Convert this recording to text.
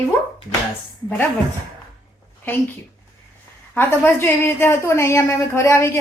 એવું? યસ. બરાબર છે, thank you. હા, તો બસ જો એવી રીતે હતું અને અહીંયા અમે ઘરે આવી ગયા.